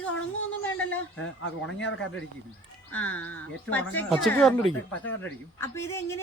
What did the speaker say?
ഇത് ഉണങ്ങുമൊന്നും വേണ്ടല്ലോ. അത് ഉണങ്ങിയാൽ കറണ്ടടിക്കും. ഏറ്റവും പച്ചക്ക് കറണ്ടടിക്കും. പച്ച കറണ്ടടിക്കും. അപ്പൊ ഇത് എങ്ങനെ?